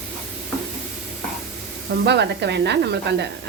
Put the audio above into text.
ரொம்ப வதக்க வேண்டாம், நம்மளுக்கு அந்த